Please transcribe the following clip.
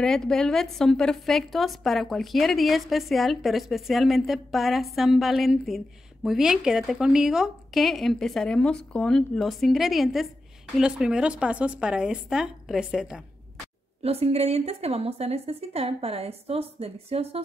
Red Velvet son perfectos para cualquier día especial, pero especialmente para San Valentín. Muy bien, quédate conmigo que empezaremos con los ingredientes y los primeros pasos para esta receta. Los ingredientes que vamos a necesitar para estos deliciosos